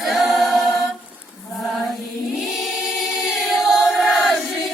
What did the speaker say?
Загиміло.